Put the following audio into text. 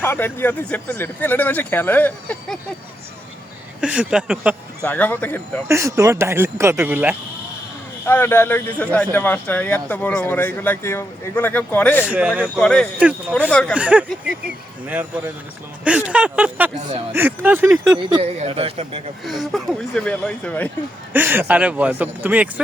হাটে দিয়ে দিছে প্লেট, প্লেটে বসে খেলে। তারপর? জায়গা মতো খেলতে হবে। তোমার ডায়লগ কতগুলা? আরে ডায়লগ দিছে চারটা পাঁচটা, এত বড় বড়, এগুলা কেউ করে? এগুলা কেউ করে? কোনো দরকার নাই। নেয়ার পরে যদি স্লো এটা একটা ব্যাকআপ। হইছে, বেল হইছে ভাই। আরে বল তো তুমি।